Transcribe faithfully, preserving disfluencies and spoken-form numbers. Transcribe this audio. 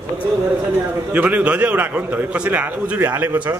यो भनेको धजिया उडाएको हो नि त, यो कसैले उजुरी हालेको छ।